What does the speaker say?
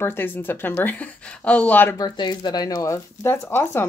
Birthdays in September. A lot of birthdays that I know of. That's awesome.